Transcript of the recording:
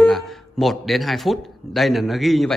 Là 1 đến 2 phút. Đây là nó ghi như vậy.